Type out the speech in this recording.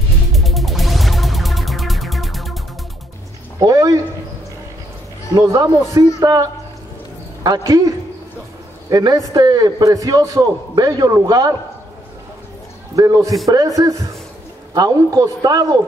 Hoy nos damos cita aquí, en este precioso, bello lugar de los cipreses, a un costado